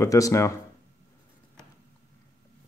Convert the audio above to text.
With this now.